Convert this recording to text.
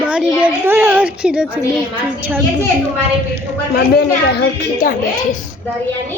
મારી બેન તો હરખી નથી બેસતી છાનબુટી. મારી બેન હરખી ક્યાં બેઠીશ? દરિયાની.